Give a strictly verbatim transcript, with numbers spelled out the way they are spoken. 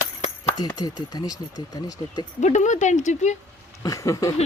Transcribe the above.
ఎత్తే ఎత్తే ఎత్తే తనీష్ ఎత్తే తనీష్ ఎత్తే. బుడ్డ మూతండి చూపి.